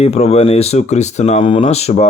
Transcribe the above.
ప్రభు అయిన యేసుక్రీస్తు నామమున శుభ.